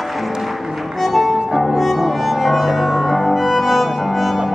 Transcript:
(no speech)